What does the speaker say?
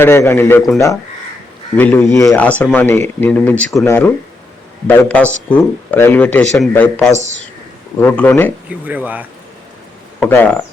కానీ లేకుండా వీళ్ళు ఈ ఆశ్రమాన్ని నిర్మించుకున్నారు. బైపాస్కు railway station bypass రోడ్లోనే ఒక.